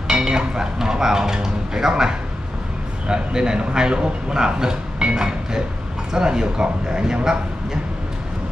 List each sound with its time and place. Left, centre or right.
0.1 s a man's voice: centre